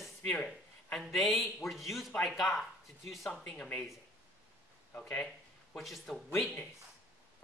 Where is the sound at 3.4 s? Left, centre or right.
Centre.